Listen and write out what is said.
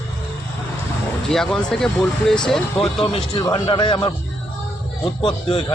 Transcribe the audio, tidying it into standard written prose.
জিয়াগঞ্জ থেকে বোলপুরে এসে অদ্বৈত মিষ্টির ভান্ডারে আমার উৎপত্তি ওইখানে।